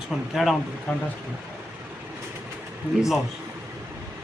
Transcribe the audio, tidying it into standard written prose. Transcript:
తేడా ఉంటుంది కాంట్రాస్ట్. ఇది బ్లౌజ్.